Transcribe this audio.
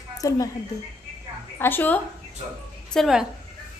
चल मग हात धु. आशू, चल बाळा.